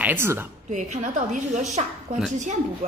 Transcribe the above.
字的。对，看他到底是个啥，管值钱不管。